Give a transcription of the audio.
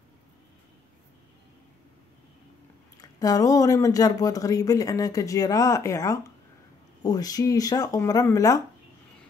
ضروري ما تجربوا هاد غريبة لأنها كتجي رائعة وهشيشه ومرمله.